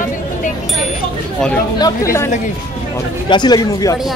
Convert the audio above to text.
बिल्कुल देखनी चाहिए। और कैसी लगी? कैसी लगी मूवी आपको?